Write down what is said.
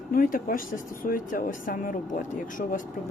Ну і також це стосується ось саме роботи. Якщо у вас проблеми